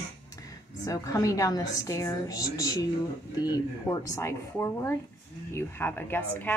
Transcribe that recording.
So coming down the stairs to the port side forward, you have a guest